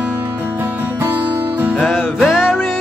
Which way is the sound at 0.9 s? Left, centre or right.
Right.